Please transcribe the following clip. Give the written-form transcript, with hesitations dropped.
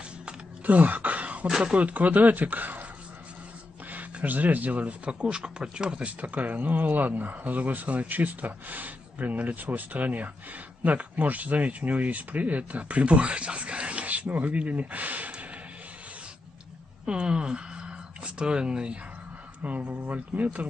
Так, вот такой вот квадратик. Конечно, зря сделали тут окошко, потертость такая. Ну ладно, а с другой стороны чисто, блин, на лицевой стороне. Да, как можете заметить, у него есть прибор, хотел сказать, ночного видения. Встроенный вольтметр.